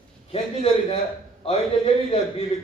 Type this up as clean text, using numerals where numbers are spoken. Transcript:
Kendilerine aileleriyle birlikte.